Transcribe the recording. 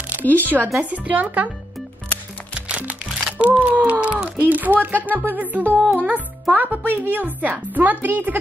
Еще одна сестренка. О, и вот как нам повезло, у нас папа появился. Смотрите, как